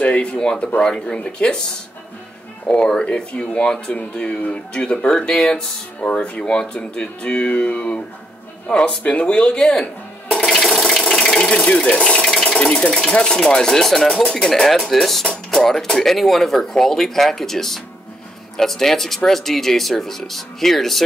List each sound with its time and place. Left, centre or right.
0.0 s speech: left
2.7 s speech: centre
10.3 s water: centre
11.8 s sewing machine: centre
12.4 s sewing machine: left
13.2 s speech: centre